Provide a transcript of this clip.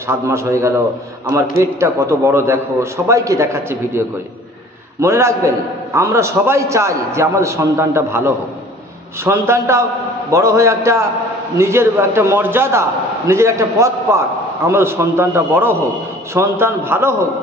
7 মাস হয়ে গেল, আমার পেটটা কত বড় দেখো, সবাইকে দেখাচ্ছে ভিডিও করে। মনে রাখবেন, আমরা সবাই চাই যে আমাদের সন্তানটা ভালো হোক, সন্তানটা বড় হয়ে একটা নিজের একটা মর্যাদা, নিজের একটা পথ পাক, আমাদের সন্তানটা বড় হোক, সন্তান ভালো হোক।